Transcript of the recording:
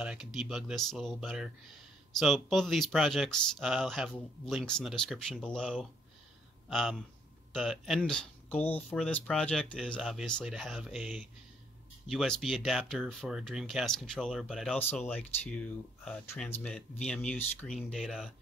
I could debug this a little better. So both of these projects, I'll have links in the description below. The end goal for this project is obviously to have a USB adapter for a Dreamcast controller, but I'd also like to transmit VMU screen data.